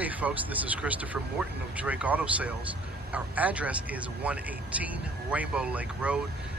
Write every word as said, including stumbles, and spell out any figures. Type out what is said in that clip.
Hey folks, this is Christopher Morton of Drake Auto Sales. Our address is one eighteen Rainbow Lake Road.